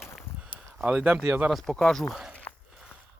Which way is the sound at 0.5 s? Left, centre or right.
Centre.